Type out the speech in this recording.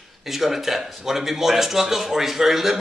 He's going to tap. Want to be more destructive, or he's very liberal.